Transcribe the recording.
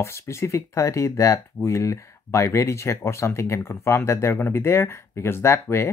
Specific 30 that will, by ReadyChek or something, can confirm that they're going to be there, because that way